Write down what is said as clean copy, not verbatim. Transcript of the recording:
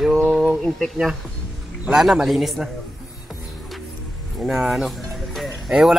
Yung intake niya. Wala na, malinis na. Yun na ano. Eh wala.